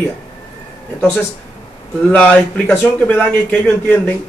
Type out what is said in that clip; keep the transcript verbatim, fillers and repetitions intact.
Entonces, la explicación que me dan es que ellos entienden.